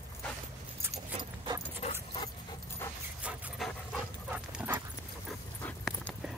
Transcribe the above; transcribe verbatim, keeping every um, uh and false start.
(no speech)